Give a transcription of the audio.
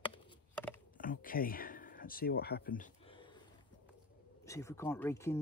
Okay, let's see what happened. See if we can't rekindle.